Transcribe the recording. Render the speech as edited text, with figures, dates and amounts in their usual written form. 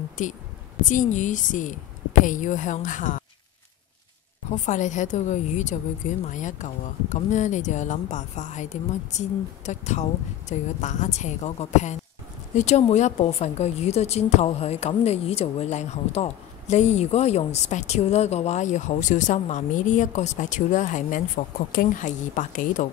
啲。煎魚時皮要向下。好快你睇到個魚就會捲埋一嚿啊！咁呢，你就要諗辦法係點樣煎得透，就要打斜嗰個 pan。你將每一部分個魚都煎透佢，咁你魚就會靚好多。你如果係用 spatula 嘅話，要好小心。媽咪呢一個 spatula 係 meant for cooking，係200幾度。